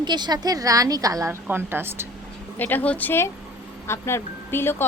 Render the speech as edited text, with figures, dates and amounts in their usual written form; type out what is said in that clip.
পিঙ্কের সাথে রানী colour contrast. এটা হচ্ছে আপনার পিলো।